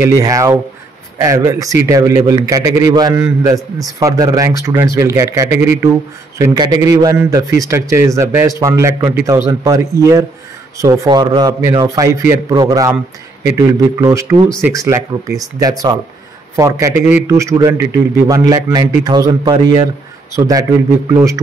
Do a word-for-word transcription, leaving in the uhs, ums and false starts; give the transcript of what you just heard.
Have seat available in category one. The further rank students will get category two. So in category one, the fee structure is the best, one lakh twenty thousand per year. So for uh, you know five year program, it will be close to six lakh rupees. That's all. For category two student, it will be one lakh ninety thousand per year. So that will be close to